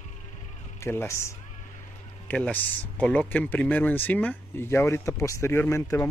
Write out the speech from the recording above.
Que las coloquen primero encima y ya ahorita posteriormente vamos.